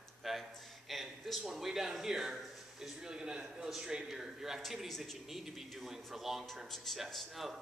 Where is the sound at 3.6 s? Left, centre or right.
Centre.